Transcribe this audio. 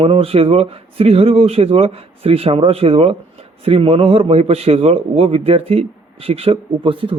मनोहर शेजवळ, श्री हरिभाऊ शेजवळ, श्री शामराव शेजवळ, श्री मनोहर महिपत शेजवळ व विद्यार्थी शिक्षक उपस्थित होते.